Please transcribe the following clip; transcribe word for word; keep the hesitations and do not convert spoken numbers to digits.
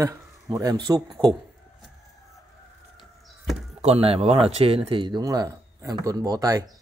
Một em súp khủng. Con này mà bác nào chê thì đúng là em Tuấn bó tay.